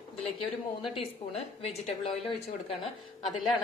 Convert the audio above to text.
ഇതിലേക്ക് ഒരു 3 teaspoon vegetable oil ഒഴിച്ചു കൊടുക്കുകയാണ്. അതിലാണ്